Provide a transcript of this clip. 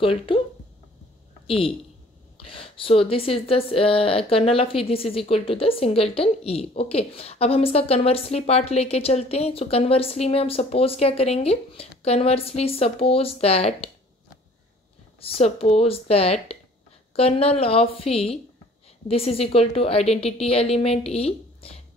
Equal to E. So this is the kernel of E, this is equal to the singleton E. Okay, अब हम इसका conversely part लेके चलते हैं। So conversely में हम suppose क्या करेंगे, conversely suppose that kernel of E, this is equal to identity element E.